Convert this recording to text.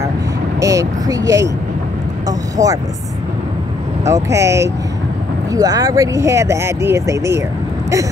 And create a harvest. Okay? You already have the ideas, they there.